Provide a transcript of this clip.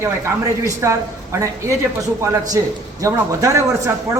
કહેવાય કામરેજ વિસ્તાર અને એ જે પશુપાલક છે, જે હમણાં વધારે વરસાદ પડવા.